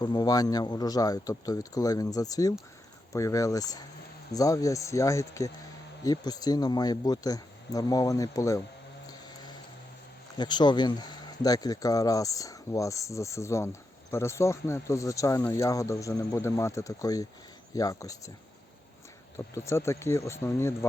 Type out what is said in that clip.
Формування урожаю, тобто відколи він зацвів, появились зав'язь, ягідки і постійно має бути нормований полив. Якщо він декілька разів у вас за сезон пересохне, то, звичайно, ягода вже не буде мати такої якості. Тобто це такі основні два.